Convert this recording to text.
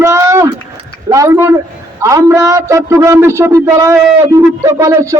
আমরা চট্টগ্রাম বিশ্ববিদ্যালয় অধিভুক্ত কলেজ।